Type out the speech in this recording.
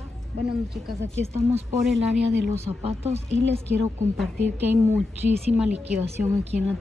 Bueno, mis chicas, aquí estamos por el área de los zapatos y les quiero compartir que hay muchísima liquidación aquí en la